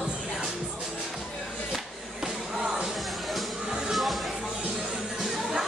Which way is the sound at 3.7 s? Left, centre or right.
Centre.